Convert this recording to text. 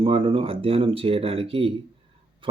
డిమాండ్ను అధ్యయనం చేయడానికి.